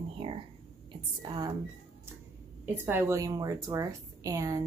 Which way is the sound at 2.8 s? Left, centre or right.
Centre.